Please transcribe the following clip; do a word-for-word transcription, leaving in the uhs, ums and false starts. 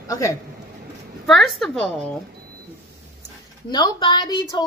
Okay. First of all, nobody told